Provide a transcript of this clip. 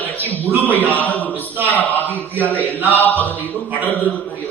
கட்சி முழுமையாக ஒரு விஸ்தாரமாக இந்தியாவில எல்லா பகுதியிலும் படர்ந்திருக்கக்கூடிய.